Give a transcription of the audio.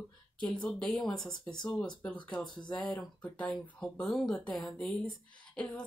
Que eles odeiam essas pessoas pelo que elas fizeram, por estar roubando a terra deles. Eles